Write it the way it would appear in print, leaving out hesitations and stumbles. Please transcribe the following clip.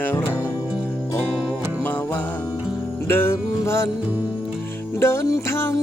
เรา ออกมาวาง เดิมพัน เดินทาง